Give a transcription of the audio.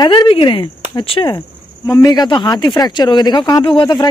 इधर भी गिरे हैं? अच्छा, मम्मी का तो हाथ ही फ्रैक्चर हो गया। देखो कहाँ पे हुआ था फ्रैक्चर।